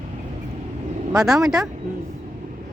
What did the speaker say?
বাদাম এটা?